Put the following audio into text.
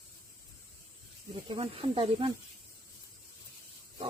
이렇게 하면 한 다리만.